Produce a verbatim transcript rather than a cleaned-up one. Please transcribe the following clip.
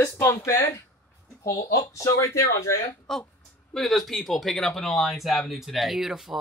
This bunk bed, whole, oh, show right there, Andrea. Oh. Look at those people picking up on Alliance Avenue today. Beautiful.